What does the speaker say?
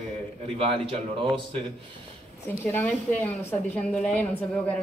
Rivali giallorosse? Sinceramente me lo sta dicendo lei, non sapevo che era.